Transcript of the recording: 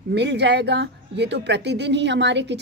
मिल जाएगा। ये तो प्रतिदिन ही हमारे किचन।